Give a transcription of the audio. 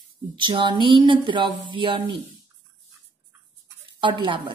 જનીન દ્રવ્યની અદલાબદલી.